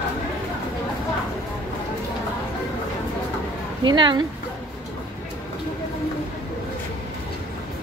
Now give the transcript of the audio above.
Ninang.